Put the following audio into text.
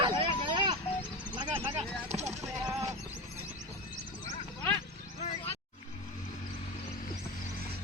लगा लगा.